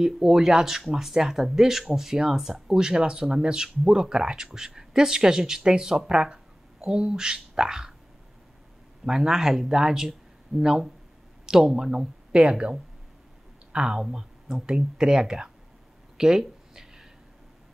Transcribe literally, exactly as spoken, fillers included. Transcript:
Olhados com uma certa desconfiança os relacionamentos burocráticos, desses que a gente tem só para constar, mas na realidade não toma, não pegam a alma, não tem entrega, ok?